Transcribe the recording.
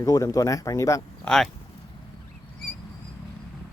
คู่เต็มตัวนะไปนี้บ้าง ไป